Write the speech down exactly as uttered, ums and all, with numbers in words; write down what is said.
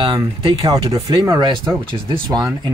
Um, take out the flame arrestor, which is this one, and